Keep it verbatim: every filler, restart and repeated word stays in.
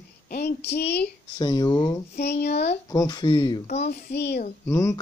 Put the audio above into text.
Em ti, Senhor, Senhor, confio. Confio. Nunca.